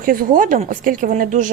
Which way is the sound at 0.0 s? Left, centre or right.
Right.